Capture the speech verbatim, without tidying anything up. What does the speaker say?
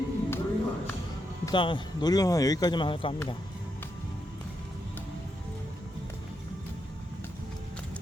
일단 놀이동산 여기까지만 할까 합니다.